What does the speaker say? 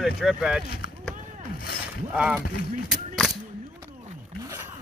The drip edge.